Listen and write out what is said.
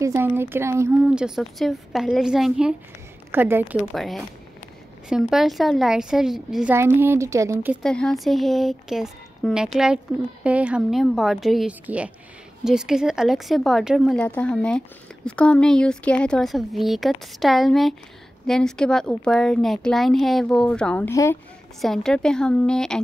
Design लेकर आई हूँ जो सबसे पहले डिज़ाइन है खद्दर के ऊपर है। सिंपल सा लाइट सा डिज़ाइन है। डिटेलिंग किस तरह से है कि नेक लाइन पे हमने बॉर्डर यूज़ किया है, जिसके साथ अलग से बॉर्डर मिला था हमें, उसको हमने यूज़ किया है थोड़ा सा we cut style में। Then उसके बाद ऊपर नेक लाइन है वो राउंड है, सेंटर पे हमने।